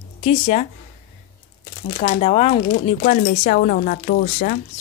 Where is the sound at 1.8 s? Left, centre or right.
Left.